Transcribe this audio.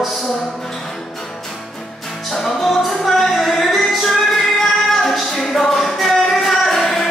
차마 못한 말들 비추기 싫어. 내게 나를.